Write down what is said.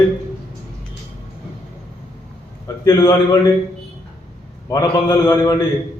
హత్యలు కానివ్వండి, మానభంగాలు కానివ్వండి.